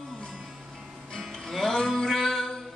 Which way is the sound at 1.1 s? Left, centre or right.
Centre.